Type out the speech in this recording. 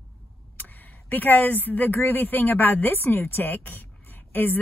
Because the groovy thing about this new tick is